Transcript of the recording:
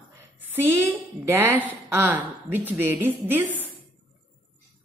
C dash R. Which word is this?